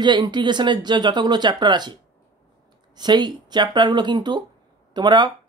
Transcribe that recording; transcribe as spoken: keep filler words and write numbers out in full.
যে ইন্টিগ্রেশনের যে যতগুলো চ্যাপ্টার আছে, সেই চ্যাপ্টারগুলো কিন্তু তোমরা।